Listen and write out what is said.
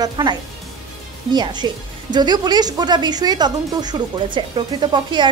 থানায় নিয়ে আসে। যদিও পুলিশ গোটা বিষয়ে তদন্ত শুরু করেছে। প্রকৃতপক্ষে।